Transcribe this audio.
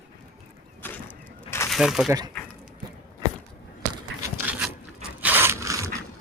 Sir पकड.